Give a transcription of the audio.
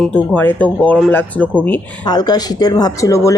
কিন্তু ঘরে তো গরম লাগছিল খুবই, হালকা শীতের ভাব ছিল বলে।